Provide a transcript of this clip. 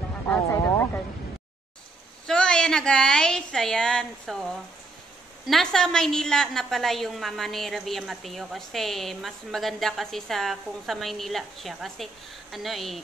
Outside of the country. So, ayan na guys. Ayan. So, nasa Maynila na pala yung mama ni Rabiya Mateo kasi mas maganda kasi kung sa Maynila siya kasi ano eh.